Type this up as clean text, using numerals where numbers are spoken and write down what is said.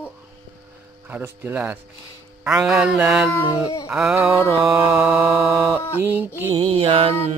Harus jelas. Alal araiki.